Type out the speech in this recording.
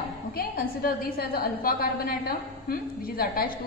Okay, consider this as a alpha carbon atom which is attached to.